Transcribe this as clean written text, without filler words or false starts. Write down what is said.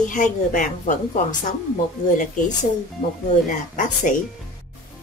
Hai người bạn vẫn còn sống, một người là kỹ sư, một người là bác sĩ.